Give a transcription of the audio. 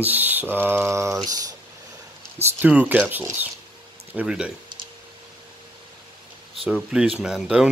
It's 2 capsules every day. So please, man, don't.